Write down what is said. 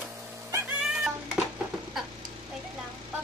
Wait lang.